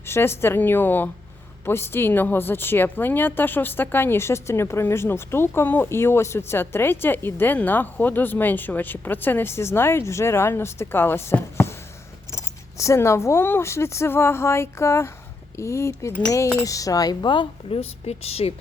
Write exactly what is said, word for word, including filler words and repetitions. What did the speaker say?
Шестерню постійного зачеплення, та що в стакані, шестерню проміжну втулкому. І ось оця третя іде на ходозменшувачі. Про це не всі знають, вже реально стикалася. Це на ВОМ шліцева гайка і під неї шайба плюс підшип.